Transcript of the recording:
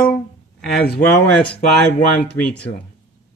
As well as 5132.